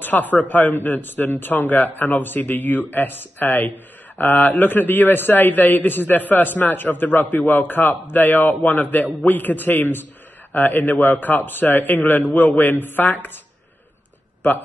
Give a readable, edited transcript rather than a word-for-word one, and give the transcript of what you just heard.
Tougher opponents than Tonga and obviously the USA. Looking at the USA, this is their first match of the Rugby World Cup. They are one of the weaker teams in the World Cup, so England will win, fact. But